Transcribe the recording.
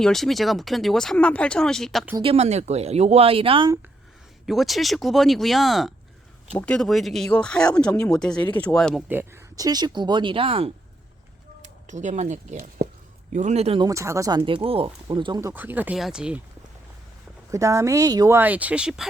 열심히 제가 묵혔는데 요거 38,000원씩 딱 두 개만 낼 거예요. 요거 아이랑 요거 79번이고요. 목대도 보여드릴게요. 이거 하엽은 정리 못해서 이렇게 좋아요. 목대. 79번이랑 두 개만 낼게요. 요런 애들은 너무 작아서 안 되고 어느 정도 크기가 돼야지. 그 다음에 요 아이 78.